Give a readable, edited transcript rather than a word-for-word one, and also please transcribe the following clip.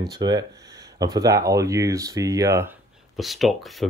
Into it, and for that I'll use the stock.